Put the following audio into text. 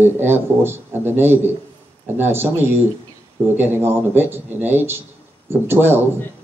The Air Force and the Navy. And now some of you who are getting on a bit in age, from 12.